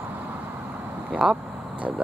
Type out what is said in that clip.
Yep.